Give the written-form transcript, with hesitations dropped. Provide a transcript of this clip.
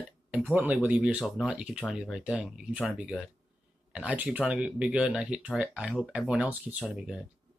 Importantly, whether you be yourself or not, you keep trying to do the right thing. You keep trying to be good. And I keep trying to be good, and I hope everyone else keeps trying to be good.